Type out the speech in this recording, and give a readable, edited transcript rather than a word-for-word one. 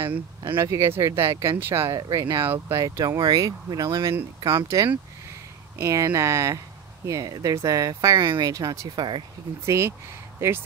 I don't know if you guys heard that gunshot right now, but don't worry, we don't live in Compton. And yeah, there's a firing range not too far. You can see there's